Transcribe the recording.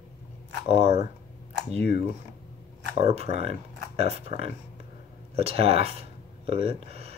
R, U, R prime, F prime. That's half of it.